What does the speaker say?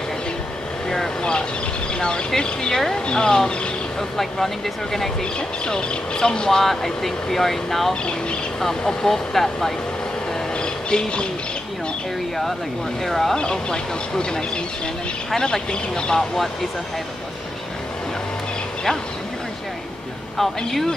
I think we are what, in our fifth year of like running this organization. So somewhat I think we are now going above that like the baby, area like or era of like an organization, and kind of like thinking about what is ahead of us for sure. Yeah, thank you for sharing. And you